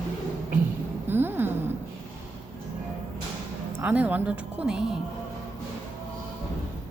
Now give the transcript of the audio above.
안에는 완전 초코네.